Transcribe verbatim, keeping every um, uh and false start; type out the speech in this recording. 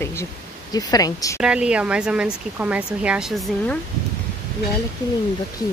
De, de frente. Por ali, ó, mais ou menos que começa o riachozinho. E olha que lindo aqui.